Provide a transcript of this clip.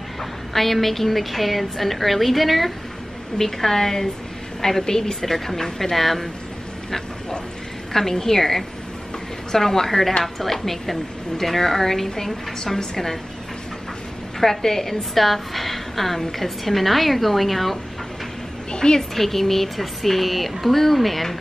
I am making the kids an early dinner because I have a babysitter coming for them. Not well, coming here. So I don't want her to have to like make them dinner or anything. So I'm just gonna prep it and stuff because Tim and I are going out. He is taking me to see Blue Man.